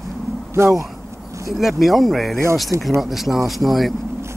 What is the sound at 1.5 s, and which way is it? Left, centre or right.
Speech, centre.